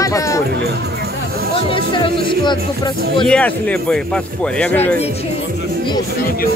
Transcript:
Поспорили. Он мне все равно шоколадку проспорил. Если бы поспорили. Я говорю, Если бы.